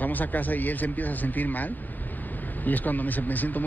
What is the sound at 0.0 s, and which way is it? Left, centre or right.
Speech, left.